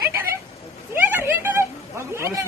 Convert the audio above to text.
ఏంటిది? ఏంటిది?